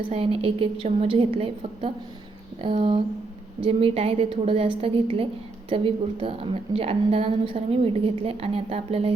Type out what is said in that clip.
साहाय्याने एक एक चम्मच घेतलं आहे. फक्त जे मीठ आहे ते थोडं जास्त घेतलं आहे चवीपुरतं, म्हणजे अंदाजानुसार मी मीठ घेतलं आहे. आणि आता आपल्याला.